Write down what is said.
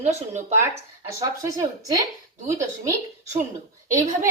005 আর সবশেষে হচ্ছে 2.0। এইভাবে।